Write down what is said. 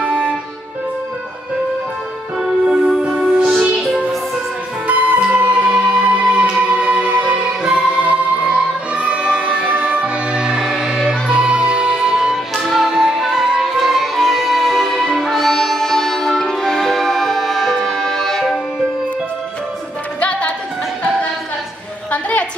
Și... Gata, atât, atât, atât, atât. Andreea,